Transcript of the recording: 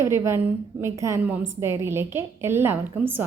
Everyone, മിഖാൻ moms ഡയറിയിലേക്ക് എല്ലാവർക്കും സ്വാഗതം.